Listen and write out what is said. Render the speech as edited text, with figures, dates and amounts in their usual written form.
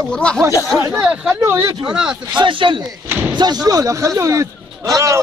عليه خلوه يدوي. سجلوا له، خلوه يدوي.